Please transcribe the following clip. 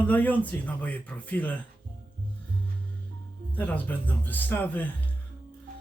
Oglądających na moje profile. Teraz będą wystawy.